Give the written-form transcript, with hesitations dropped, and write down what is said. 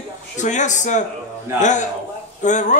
So yes, No.